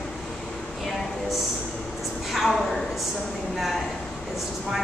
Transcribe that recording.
And this power is something that is just mind.